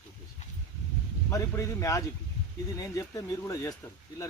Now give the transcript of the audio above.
మరి ఇప్పుడు ఇది మ్యాజిక్, ఇది నేను చెప్తే మీరు కూడా చేస్తారు. ఇలా.